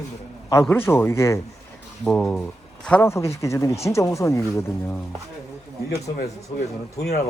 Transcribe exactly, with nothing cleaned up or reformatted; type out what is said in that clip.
아, 그렇죠. 이게 뭐 사람 소개시켜 주는 게 진짜 무서운 일이거든요. 인력 속에서 속에서는 돈이나.